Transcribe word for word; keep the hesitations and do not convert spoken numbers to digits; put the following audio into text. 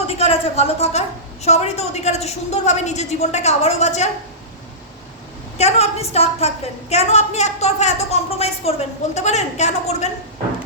অধিকার আছে ভালো থাকার, সবারই তো অধিকার আছে সুন্দরভাবে নিজের জীবনটাকে আবারও বাঁচার। কেন আপনি স্টাক থাকবেন? কেন আপনি একতরফা এত কম্প্রোমাইজ করবেন, বলতে পারেন কেন করবেন?